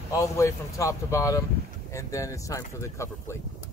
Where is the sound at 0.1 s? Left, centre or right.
Centre.